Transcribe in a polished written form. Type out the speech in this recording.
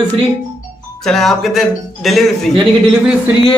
Free. चलें आप कहते हैं डिलीवरी फ्री, यानी कि डिलीवरी फ्री है।